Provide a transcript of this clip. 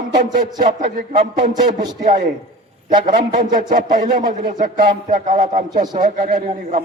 ग्रामपंचायतची आता जी ग्रामपंचायत दिसती आहे, त्या ग्रामपंचायतच्या पहिल्या मजल्याचं काम त्या काळात आमच्या सहकार्याने आणि ग्राम.